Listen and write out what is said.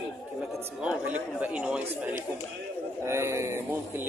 كما كتسمعوا قال لكم بإنوا يسمع لكم. ممكن.